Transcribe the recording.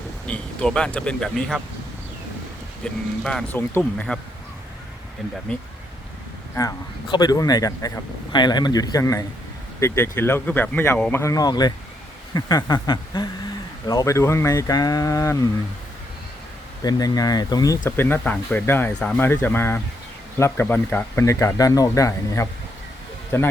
นี่ตัวบ้านจะเป็นแบบนี้ครับ เป็นบ้านทรงตุ้มนะครับ เป็นแบบนี้ อ้าวเข้าไปดูข้างในกันนะครับไฮไลท์มันอยู่ที่ข้างใน เด็กๆเห็นแล้วก็แบบไม่อยากออกมาข้างนอกเลย เราไปดูข้างในกัน เป็นยังไง ตรงนี้จะเป็นหน้าต่างเปิดได้ สามารถที่จะมารับกับบรรยากาศด้านนอกได้นี่ครับ จะนั่ง